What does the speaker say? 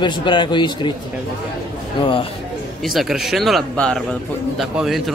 Per superare con gli iscritti. Oh, mi sta crescendo la barba, da qua ovviamente.